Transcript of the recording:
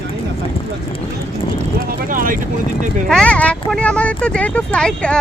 হ্যাঁ, এখনই আমাদের তো যেহেতু ফ্লাইট।